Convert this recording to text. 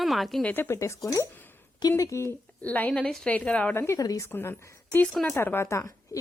Marking అయితే పెట్టేసుకొని కిందికి లైన్ అనేది స్ట్రైట్గా రావడానికి ఇక్కడ తీసుకున్నాను. తీసుకున్న తర్వాత.